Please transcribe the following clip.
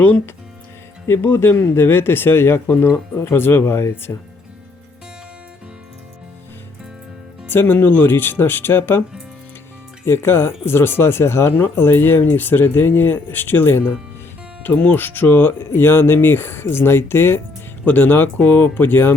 Ґрунт і будемо дивитися, як воно розвивається. Це минулорічна щепа, яка зрослася гарно, але є в ній всередині щілина, тому що я не міг знайти одинаково по діаметру.